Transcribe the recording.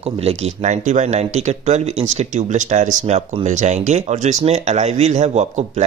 को मिलेगी। 90 बाई 90 के 12 इंच के ट्यूबलेस टायर इसमें आपको मिल जाएंगे और जो इसमें एलॉय व्हील है वो आपको ब्लैक।